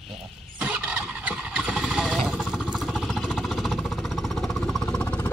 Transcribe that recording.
(no speech)